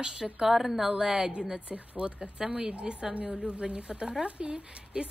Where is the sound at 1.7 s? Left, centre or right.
Right.